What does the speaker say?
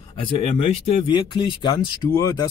Also er möchte wirklich ganz stur, dass